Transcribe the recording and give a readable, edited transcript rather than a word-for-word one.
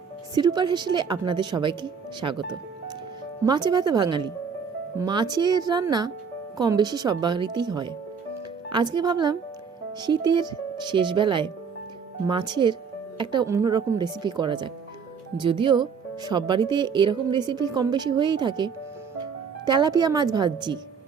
শ্রীরূপার হেসেলে আপনাদের সবাইকে স্বাগত। মাছে ভাতে বাঙালি, মাছের রান্না কম বেশি সব বাড়িতেই হয়। আজকে ভাবলাম শীতের শেষ বেলায় মাছের একটা অন্যরকম রেসিপি করা যাক। যদিও সব বাড়িতে এরকম রেসিপি কম বেশি হয়েই থাকে। তেলাপিয়া মাছ ভাজছি।